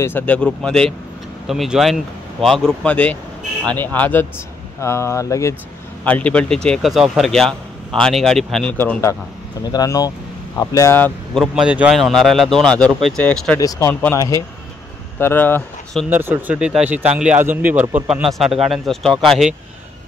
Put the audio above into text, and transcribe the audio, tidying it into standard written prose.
सध्या ग्रुपमध्ये तुम्ही जॉईन व्हा ग्रुपमध्ये आणि आजच लगेच अल्टीपल्टीची एकच ऑफर घ्या आणि गाडी फायनल करून टाका. तर मित्रांनो, आपल्या ग्रुपमध्ये जॉईन होणाऱ्याला 2000 रुपयाचे एक्स्ट्रा डिस्काउंट पण आहे. तर सुंदर सुटसुटीत अशी चांगली अजून बी भरपूर 50-60 गाड्यांचा स्टॉक आहे.